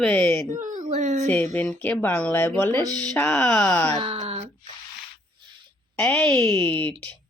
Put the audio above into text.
সেভেনকে বাংলায় বলে 7। 8।